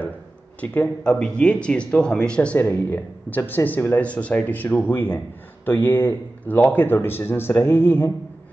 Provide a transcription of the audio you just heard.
ठीक है, अब ये चीज़ तो हमेशा से रही है, जब से सिविलाइज सोसाइटी शुरू हुई है तो ये लॉ के तो डिसीजंस रहे ही हैं।